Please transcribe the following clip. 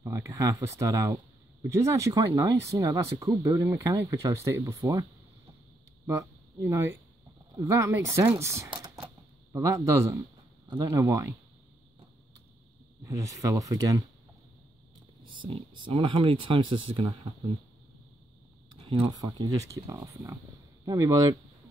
Like a half a stud out, which is actually quite nice. You know, that's a cool building mechanic, which I've stated before. But, you know, that makes sense, but that doesn't. I don't know why. It just fell off again. Saints. I wonder how many times this is going to happen. You know what, fuck it, just keep that off for now. Can't be bothered.